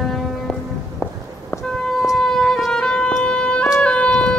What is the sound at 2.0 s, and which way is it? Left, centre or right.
Music, centre.